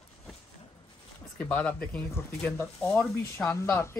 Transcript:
इसके बाद आप देखेंगे कुर्ती के अंदर और भी शानदार।